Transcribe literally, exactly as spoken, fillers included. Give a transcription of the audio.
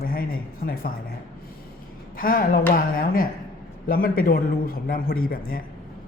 ไว้ให้ในข้างในไฟล์นะฮะ ถ้าเราวางแล้วเนี่ย แล้วมันไปโดนรูถมดำพอดีแบบเนี้ย